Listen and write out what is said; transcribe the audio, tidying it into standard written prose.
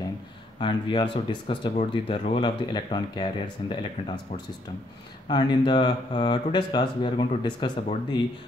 And we also discussed about the role of the electron carriers in the electron transport system. And in the today's class, we are going to discuss about the